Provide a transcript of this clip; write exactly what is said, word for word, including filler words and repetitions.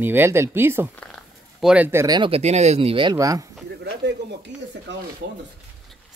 Nivel del piso. Por el terreno que tiene desnivel, va. Y recordate que como aquí se acaban los fondos.